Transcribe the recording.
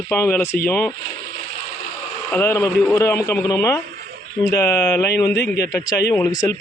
செல்ஃபாகவும் வேலை செய்யும். அதாவது நம்ம இப்படி ஒரு அமுக்கு அமுக்கணும்னா இந்த லைன் வந்து இங்கே டச் ஆகி உங்களுக்கு செல்ஃப்.